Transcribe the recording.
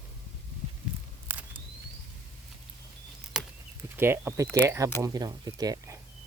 ไปแกะเอาไปแกะครับผมพี่น้องไปแกะ